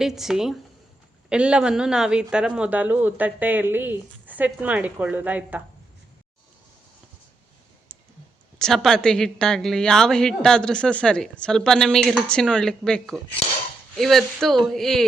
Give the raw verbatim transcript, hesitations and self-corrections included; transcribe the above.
ಮಡಿಚಿ ಎಲ್ಲವನ್ನು ನಾವು ಈ ಥರ ಮೊದಲು ತಟ್ಟೆಯಲ್ಲಿ ಸೆಟ್ ಮಾಡಿಕೊಳ್ಳೋದು, ಆಯಿತಾ? ಚಪಾತಿ ಹಿಟ್ಟಾಗಲಿ ಯಾವ ಹಿಟ್ಟಾದರೂ ಸಹ ಸರಿ, ಸ್ವಲ್ಪ ನಮಗೆ ರುಚಿ ನೋಡ್ಲಿಕ್ಕೆ ಬೇಕು. ಇವತ್ತು ಈ.